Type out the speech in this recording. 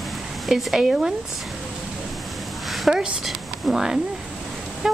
Is Eowyn's first one.